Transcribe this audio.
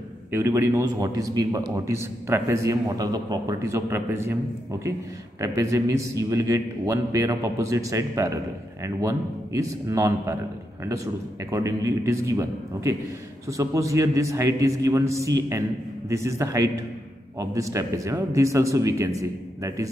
Everybody knows what is trapezium, what are the properties of trapezium. Okay, trapezium is you will get one pair of opposite side parallel and one is non-parallel. Understood? Accordingly it is given. Okay, so suppose here this height is given Cn, this is the height of this trapezium. This also we can see, that is.